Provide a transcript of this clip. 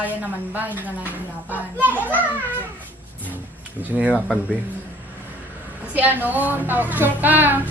Kaya naman ba? Hindi ka nahihirapan. Hindi sinahirapan, be. Kasi ano, tawag, sure ka.